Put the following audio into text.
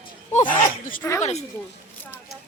উফ, দুষ্টুমি করে শুধু।